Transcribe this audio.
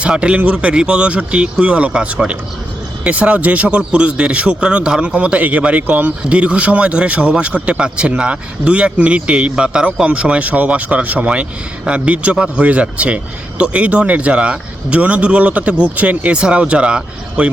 সার্টিলিন গ্রুপের রিপজ ওষুধটি খুবই ভালো কাজ করে। এছাড়াও যে সকল পুরুষদের শুক্রাণু ধারণ ক্ষমতা একেবারেই কম, দীর্ঘ সময় ধরে সহবাস করতে পারছেন না, 2-1 মিনিটেই বা তারও কম সময়ে সহবাস করার সময় বীর্যপাত হয়ে যাচ্ছে, তো এই ধরনের যারা যৌন দুর্বলতাতে ভুগছেন, এছাড়াও যারা ওই